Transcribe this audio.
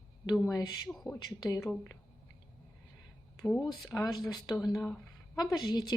Думає, що хочу, те й роблю. Пус аж застогнав. Аби ж я.